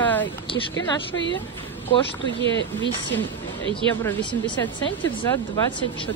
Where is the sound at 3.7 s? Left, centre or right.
Centre.